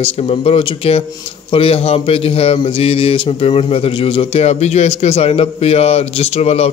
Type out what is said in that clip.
इसके मेंबर हो चुके हैं और यहाँ पे जो है मज़ीद ये इसमें payment method use होते हैं। अभी जो है इसके साइन अप या रजिस्टर वाला।